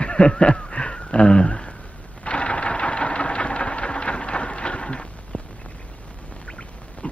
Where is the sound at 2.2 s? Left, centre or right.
Left.